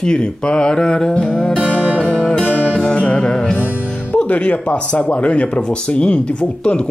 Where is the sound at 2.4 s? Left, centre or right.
Left.